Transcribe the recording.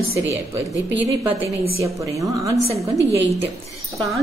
சரியா போயிடுது. இப்போ இதை பார்த்தீங்கன்னா ஈஸியாக புரியும். ஆன்சனுக்கு வந்து 8. அப்போ.